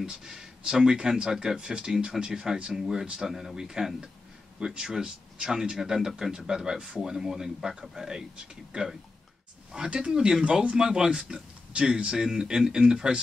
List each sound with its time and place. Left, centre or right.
0.0 s speech: centre
9.7 s a man's voice: centre
10.8 s speech: centre
12.3 s speech: centre